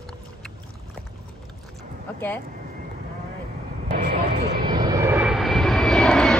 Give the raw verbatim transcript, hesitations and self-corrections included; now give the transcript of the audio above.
オッケー。はい。飛行機。